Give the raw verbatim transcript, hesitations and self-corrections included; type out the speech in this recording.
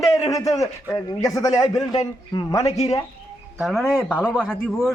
গেছে তাহলে এই ভ্যালেন্টাইন মানে কি রে? তার মানে ভালোবাসা দিবস।